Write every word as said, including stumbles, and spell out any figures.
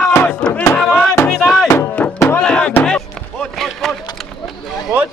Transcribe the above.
Pridávaj, pridaj! Poď, poď, poď! Poď!